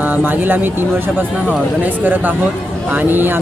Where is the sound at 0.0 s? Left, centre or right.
Right.